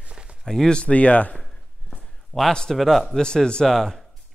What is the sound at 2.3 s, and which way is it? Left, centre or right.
Speech, left.